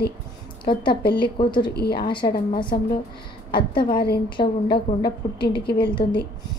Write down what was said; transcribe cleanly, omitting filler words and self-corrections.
కొత్త పెళ్లి కూతురు ఈ ఆషాఢ మాసంలో అత్తవారింట్లో ఉండకుండా పుట్టింటికి వెళ్తుంది.